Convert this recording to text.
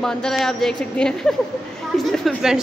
बांदर है, आप देख सकते हैं। इसने।